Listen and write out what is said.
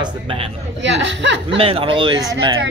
The man. Yeah. Men are always men.